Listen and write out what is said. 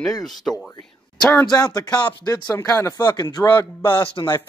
News story. Turns out the cops did some kind of fucking drug bust and they